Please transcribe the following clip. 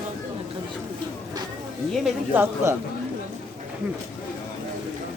Yiyemedim tatlı.